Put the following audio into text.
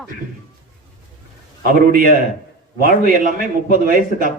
அவருடைய வாழ்வு எல்லாமே 30 வயசுக்கு.